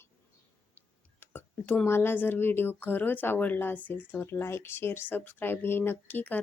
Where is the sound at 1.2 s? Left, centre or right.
Left.